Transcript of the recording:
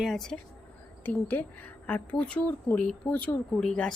আছে তিনটে, আর প্রচুর কুঁড়ি, প্রচুর কুঁড়ি গাছ।